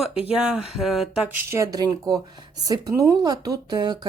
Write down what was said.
Я так щедренько сипнула, тут.